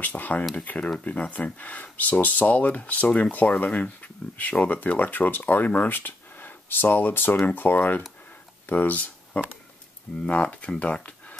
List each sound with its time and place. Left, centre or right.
0.0 s speech: left